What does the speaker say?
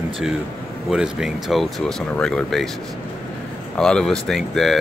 To what is being told to us on a regular basis. A lot of us think that